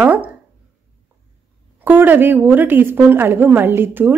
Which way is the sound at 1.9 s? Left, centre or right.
Right.